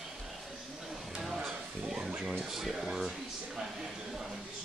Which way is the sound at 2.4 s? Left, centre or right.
Centre.